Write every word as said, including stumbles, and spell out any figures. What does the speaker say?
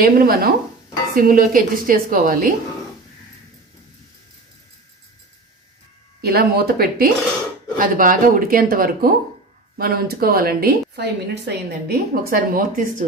ఫ్లేమ్ను మనం సిమ్లోకి అడ్జస్ట్ చేసుకోవాలి. ఇలా మూత పెట్టి అది బాగా ఉడికేంత వరకు మనం ఉంచుకోవాలండి. ఫైవ్ మినిట్స్ అయిందండి. ఒకసారి మూత తీసి.